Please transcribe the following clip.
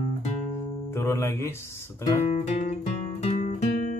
Turun lagi setengah.